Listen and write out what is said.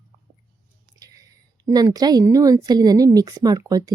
ನಂತರ ಇನ್ನೂ ಒಂದ್ಸಲ ನಾನು ಮಿಕ್ಸ್ ಮಾಡ್ಕೊಳ್ತೀನಿ.